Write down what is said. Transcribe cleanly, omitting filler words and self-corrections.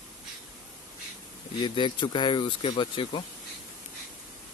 ये देख चुका है उसके बच्चे को।